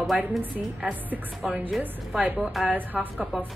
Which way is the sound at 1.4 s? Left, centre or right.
Centre.